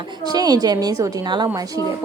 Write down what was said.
ရှင်းရင်ကျဲမင်းဆိုဒီနားလောက်မှာရှိတယ်။